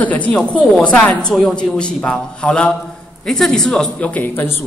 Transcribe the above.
可经由扩散作用进入细胞。好了，这题是不是有给分数？